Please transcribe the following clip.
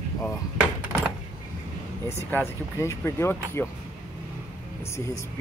Ó. Nesse caso aqui o cliente perdeu aqui, ó. Esse respiro.